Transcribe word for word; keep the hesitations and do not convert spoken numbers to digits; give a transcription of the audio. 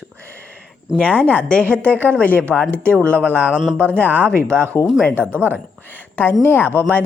ഞാൻ അദ്ദേഹത്തേക്കാൾ വലിയ പാണ്ഡിത്യമുള്ളവളാണെന്നും പറഞ്ഞ് ആ വിവാഹവും വേണ്ടെന്ന് പറഞ്ഞു. തന്നെ അപമാനി.